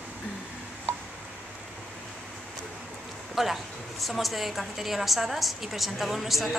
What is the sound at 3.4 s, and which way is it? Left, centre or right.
A woman's voice, centre.